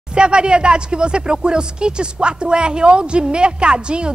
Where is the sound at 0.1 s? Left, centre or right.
Right.